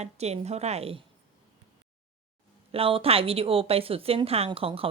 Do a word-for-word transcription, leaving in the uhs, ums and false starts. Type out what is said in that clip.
ชัดเจนเท่าไหร่ เราถ่ายวิดีโอไปสุดเส้นทางของเขา